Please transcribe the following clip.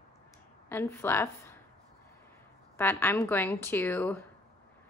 and fluff, but I'm going to